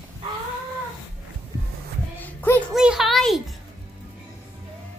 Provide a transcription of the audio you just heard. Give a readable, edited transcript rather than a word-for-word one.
Quickly hide!